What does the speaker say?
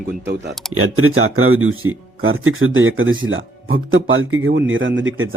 गुंतवतात. यात्रेच्या 11व्या दिवशी कार्तिक शुद्ध एकादशीला भक्त पालखी घेऊन नीरा नदीकडे.